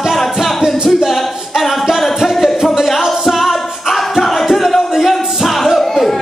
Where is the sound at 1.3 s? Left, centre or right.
Centre.